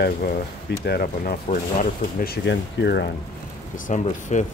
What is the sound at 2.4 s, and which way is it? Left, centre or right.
Speech, left.